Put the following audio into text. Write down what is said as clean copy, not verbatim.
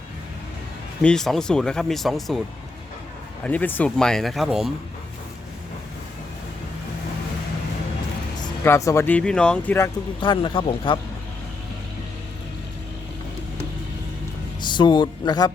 มี 2 สูตรนะครับ มี 2 สูตร อันนี้เป็นสูตรใหม่นะครับผม กราบสวัสดีพี่น้องที่รักทุกๆท่านนะครับผมครับ สูตรนะครับ